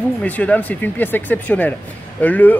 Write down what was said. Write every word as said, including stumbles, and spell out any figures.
Vous, messieurs, dames, c'est une pièce exceptionnelle. Le